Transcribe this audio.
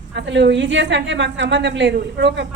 అసలు ఈజీఎస్ అంటే మాకు సంబంధం లేదు. ఇప్పుడు ఒక